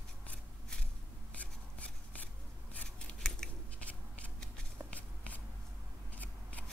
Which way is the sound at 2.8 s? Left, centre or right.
Centre.